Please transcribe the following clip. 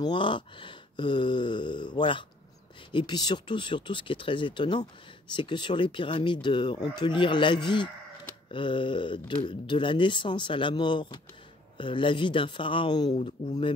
Voilà. Et puis surtout, surtout, ce qui est très étonnant, c'est que sur les pyramides, on peut lire la vie de la naissance à la mort, la vie d'un pharaon ou même.